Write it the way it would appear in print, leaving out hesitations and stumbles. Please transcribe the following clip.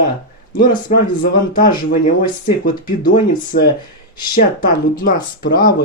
Ну, насправді, завантажування ось цих от піддонів — це ще та нудна справа.